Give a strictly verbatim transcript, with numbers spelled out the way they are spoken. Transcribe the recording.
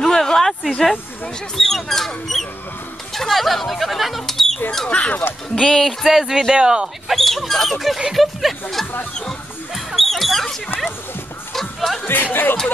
Dlhé vlasy, že? To už je sila na žalúdek. Čo na žalúdek, ale na nohy. Gí, chceš video? Ty, ty.